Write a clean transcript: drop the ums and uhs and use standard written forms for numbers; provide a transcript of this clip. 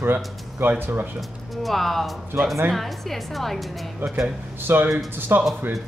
Guide to Russia. Wow. Do you like the name? Nice. Yes, I like the name. Okay, so to start off with,